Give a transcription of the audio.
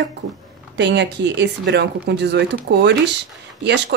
Tem aqui esse branco com 18 cores e as cores.